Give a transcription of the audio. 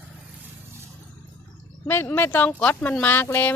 ไม่ต้องกดมันมากเลย